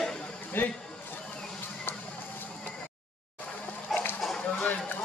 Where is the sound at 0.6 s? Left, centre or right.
Left.